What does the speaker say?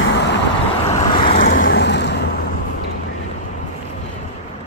(no speech)